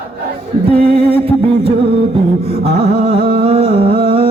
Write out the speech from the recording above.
দেখবি যদি।